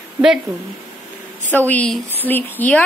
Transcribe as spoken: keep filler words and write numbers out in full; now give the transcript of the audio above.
Bedroom. So we sleep here.